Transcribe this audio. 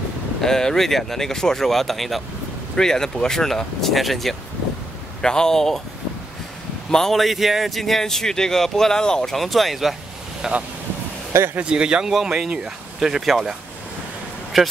瑞典的那个硕士我要等一等，瑞典的博士呢今天申请。然后忙活了一天，今天去这个波兰老城转一转啊！哎呀，这几个阳光美女啊，真是漂亮。这。